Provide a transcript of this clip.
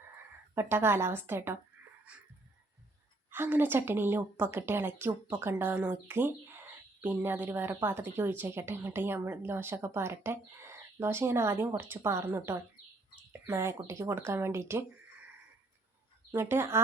പെട്ട കാലാവസ്ഥ കേട്ടോ. അങ്ങനെ ചട്ടിണിയിൽ ഉപ്പൊക്കെ ഇട്ട് ഇളക്കി ഉപ്പൊക്കെ ഉണ്ടോ നോക്കി. പിന്നെ അതൊരു വേറെ പാത്രത്തേക്ക് ഒഴിച്ചേക്കട്ടെ. എന്നിട്ട് ഞാൻ ദോശയൊക്കെ പാരട്ടെ. ദോശ ഞാൻ ആദ്യം കുറച്ച് പാർന്നു കേട്ടോ, നായക്കുട്ടിക്ക് കൊടുക്കാൻ വേണ്ടിയിട്ട്. എന്നിട്ട് ആ.